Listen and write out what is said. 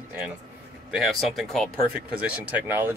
And they have something called perfect position technology.